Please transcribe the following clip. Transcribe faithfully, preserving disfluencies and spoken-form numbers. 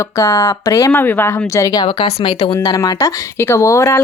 యొక్క ప్రేమ వివాహం జరిగే అవకాశం అయితే ఉందన్నమాట. ఇక ఓవరాల్.